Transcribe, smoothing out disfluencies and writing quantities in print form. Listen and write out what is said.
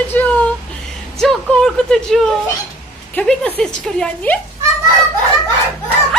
Çok korkutucu. Köpek nasıl ses çıkarıyor anne?